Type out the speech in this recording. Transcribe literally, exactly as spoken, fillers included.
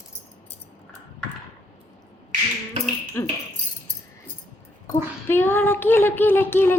കുപ്പിവള കില കില കില.